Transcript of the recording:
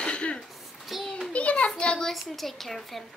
You can have Douglas and take care of him.